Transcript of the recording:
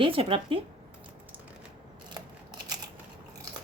দিয়েছে প্রাপ্তি?